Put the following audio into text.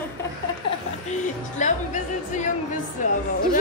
Ich glaube, ein bisschen zu jung bist du aber, oder?